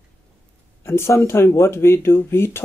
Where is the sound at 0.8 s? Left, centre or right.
Left.